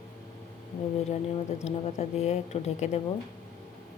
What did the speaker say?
বিরিয়ানির মধ্যে ধনেপাতা দিয়ে একটু ঢেকে দেব।